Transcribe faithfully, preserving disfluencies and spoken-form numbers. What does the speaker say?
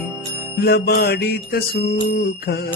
लबाडीत सुख.